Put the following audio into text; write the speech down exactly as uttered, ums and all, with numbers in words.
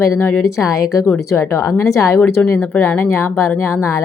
വരുന്ന വഴി ഒരു ചായയൊക്കെ കുടിച്ചു കേട്ടോ. അങ്ങനെ ചായ കുടിച്ചുകൊണ്ടിരുന്നപ്പോഴാണ് ഞാൻ പറഞ്ഞ ആ നാലാ.